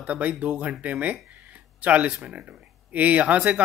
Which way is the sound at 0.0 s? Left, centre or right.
Right.